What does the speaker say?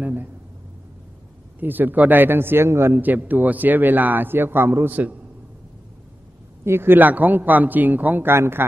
นั่นแหละ ที่สุดก็ได้ทั้งเสียเงินเจ็บตัวเสียเวลาเสียความรู้สึก นี่คือหลักของความจริงของการขา